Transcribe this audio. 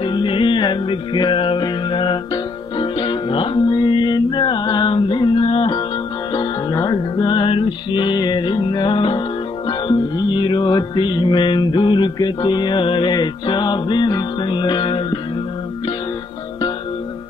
Dilê bikewîna. Amîna, Amîna, nazdar û şêrîna, îro tu ji min dûr ketî yarê çavên te nabîna.